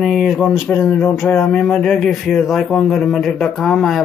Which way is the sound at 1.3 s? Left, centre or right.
Left.